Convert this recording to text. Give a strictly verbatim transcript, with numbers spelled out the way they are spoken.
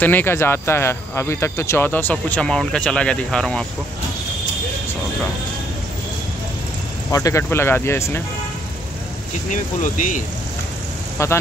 कितने का जाता है अभी तक तो चौदह सौ कुछ अमाउंट का चला गया, दिखा रहा हूँ आपको। सौ का ऑटो कट पे लगा दिया इसने। कितनी में फुल होती है? पता।